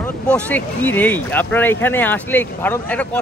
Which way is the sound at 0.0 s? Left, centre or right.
Centre.